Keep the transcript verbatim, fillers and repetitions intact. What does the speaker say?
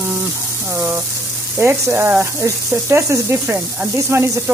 Uh, eggs, uh, its taste is different, and this one is.